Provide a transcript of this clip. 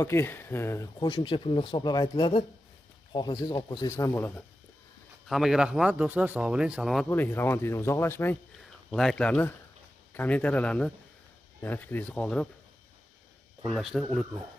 Yoki qo'shimcha pulni hisoblab aytiladi. Xohlasangiz olib qo'ysangiz ham bo'ladi. Hammaga rahmat do'stlar, sog' bo'ling, salomat bo'ling. Ravon TVdan uzoqlashmang. Layklarni, kommentariyalarni, yana fikringizni qoldirib qo'llashni unutmang.